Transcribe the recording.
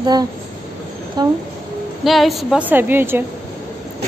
Да. Тамом. Не, аюсу баса, биё иҷа.